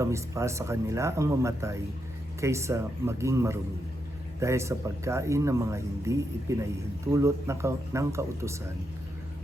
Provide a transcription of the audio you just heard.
Matamis pa sa kanila ang mamatay kaysa maging marumi dahil sa pagkain ng mga hindi ipinahihintulot ng kautusan.